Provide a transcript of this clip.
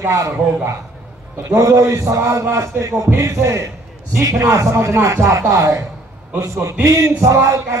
होगा। तो जो जो इस सवाल रास्ते को फिर से सीखना समझना चाहता है उसको 3 सवाल का।